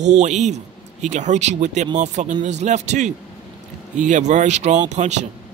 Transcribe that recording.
Either. He can hurt you with that motherfucker in his left too. He a very strong puncher.